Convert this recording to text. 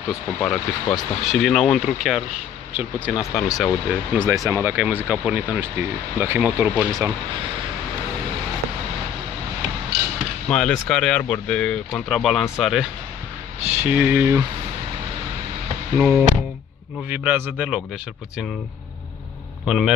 Toți comparativ cu asta. Și dinăuntru chiar, cel puțin asta nu se aude. Nu-ți dai seama dacă ai muzica pornită, nu știi dacă e motorul pornit sau nu. Mai ales că are arbor de contrabalansare și nu vibrează deloc, deci cel puțin în mers.